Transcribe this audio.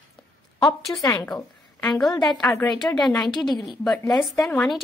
Obtuse angle. Angle that are greater than 90 degree but less than 180